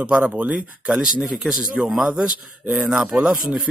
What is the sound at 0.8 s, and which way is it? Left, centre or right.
A man's voice, centre.